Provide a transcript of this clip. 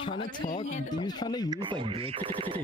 Trying to talk. He was trying to use like British.